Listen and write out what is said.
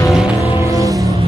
(no speech)